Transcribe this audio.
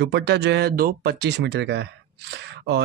दुपट्टा जो है 225 मीटर का है। और।